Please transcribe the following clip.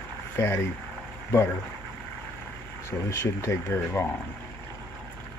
fatty butter, so this shouldn't take very long.